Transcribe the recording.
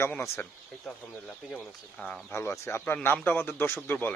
কেমন আছেন? এই তো আলহামদুলিল্লাহ, আপনি কেমন আছেন? হ্যাঁ, ভালো আছি। আপনার নামটা আমাদের দর্শকদের বলেন।